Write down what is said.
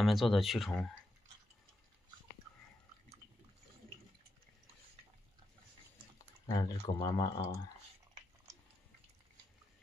咱们做做驱虫。那这是狗妈妈啊。